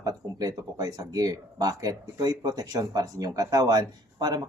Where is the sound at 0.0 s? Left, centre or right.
Right.